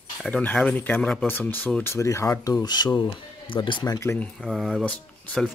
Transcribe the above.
I don't have any camera person, so it's very hard to show the dismantling. I was self.